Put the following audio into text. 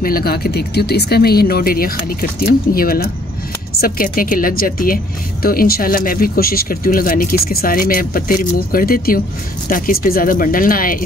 मैं लगा के देखती हूँ। तो इसका मैं ये नोड एरिया खाली करती हूँ, ये वाला सब कहते हैं कि लग जाती है, तो इंशाल्लाह मैं भी कोशिश करती हूँ लगाने की। इसके सारे मैं पत्ते रिमूव कर देती हूँ ताकि इस पर ज़्यादा बंडल ना आए।